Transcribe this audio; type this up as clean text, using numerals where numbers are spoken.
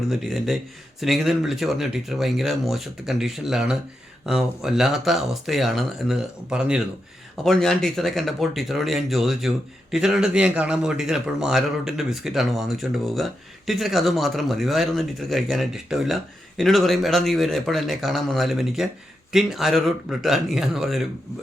എന്റെ സ്നേഹിതൻ വിളിച്ച് പറഞ്ഞു, ടീച്ചർ ഭയങ്കര മോശത്തെ കണ്ടീഷനിലാണ്, വല്ലാത്ത അവസ്ഥയാണ് എന്ന് പറഞ്ഞിരുന്നു. അപ്പോൾ ഞാൻ ടീച്ചറെ കണ്ടപ്പോൾ ടീച്ചറോട് ഞാൻ ചോദിച്ചു, ടീച്ചറുടെ അടുത്ത് ഞാൻ കാണാൻ പോകുമ്പോൾ ടീച്ചർ എപ്പോഴും ആരോറൂട്ടിന്റെ ബിസ്ക്കറ്റാണ് വാങ്ങിച്ചുകൊണ്ട് പോവുക. ടീച്ചർക്ക് അത് മാത്രം മതി, വേറൊന്നും ടീച്ചർക്ക് കഴിക്കാനായിട്ട് ഇഷ്ടമില്ല. എന്നോട് പറയും, എടാ നീ വരും എപ്പോഴെന്നെ കാണാൻ വന്നാലും എനിക്ക് ടിൻ ആരോറൂട്ട് ബ്രിട്ടാനിയ എന്ന് പറഞ്ഞൊരു